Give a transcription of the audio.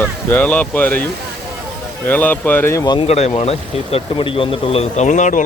വേളാപ്പാരയും വങ്കടയുമാണ് ഈ തട്ടുമടിക്ക് വന്നിട്ടുള്ളത്. തമിഴ്നാട്.